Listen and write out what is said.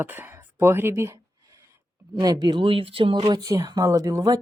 В погрібі. Не білую в цьому році, мала білувати.